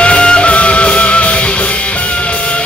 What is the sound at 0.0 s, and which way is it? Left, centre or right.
Music, left.